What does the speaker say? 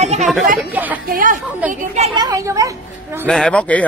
Chị ơi, chị kiểm tra giá hàng giùm em. Này hãy bóc kỹ.